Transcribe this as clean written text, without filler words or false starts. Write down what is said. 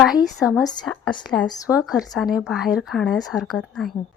काही समस्या असल्यास स्वखर्चाने बाहेर खाण्यास हरकत नाही.